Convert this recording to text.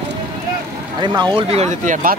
अरे माहौल बिगड़ जाती है बात।